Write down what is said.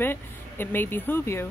It may behoove you.